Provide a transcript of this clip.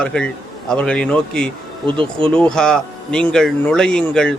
அவர்களை நோக்கி, உதுகுலூஹா, நீங்கள் நுழையுங்கள்.